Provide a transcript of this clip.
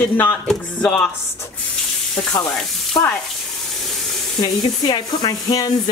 Did not exhaust the color, but you know, you can see I put my hands